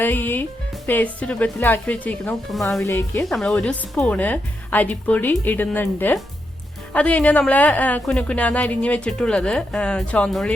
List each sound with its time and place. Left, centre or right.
0.0 s a woman's voice: centre